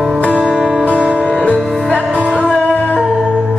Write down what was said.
In a fat.